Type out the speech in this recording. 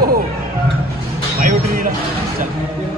भाई उठ नहीं रहा। चल।